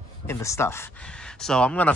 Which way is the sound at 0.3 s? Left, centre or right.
Centre.